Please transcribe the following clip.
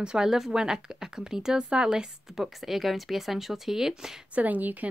So I love when a company does that, lists the books that are going to be essential to you, so then you can